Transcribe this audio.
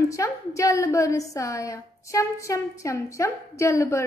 छम जल बरसाया, छम छम छम छम जल।